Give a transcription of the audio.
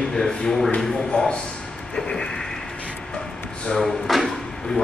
The fuel removal costs. So we were